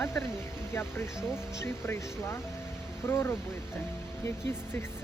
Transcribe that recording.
Патернів я прийшов чи прийшла проробити? Які з цих